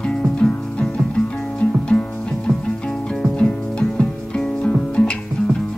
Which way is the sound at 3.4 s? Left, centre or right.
Centre.